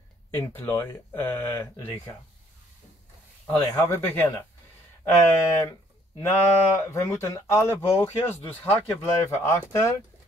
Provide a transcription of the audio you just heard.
In plooi liggen. Allee, gaan we beginnen. Nou, we moeten alle boogjes, dus haakje blijven achter.